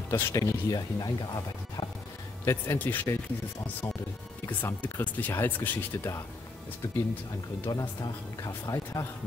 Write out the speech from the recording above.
Das Stängel hier hineingearbeitet habe. Letztendlich stellt dieses Ensemble die gesamte christliche Heilsgeschichte dar. Es beginnt an Gründonnerstag und Karfreitag.